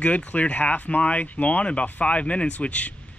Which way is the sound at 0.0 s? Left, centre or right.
Left.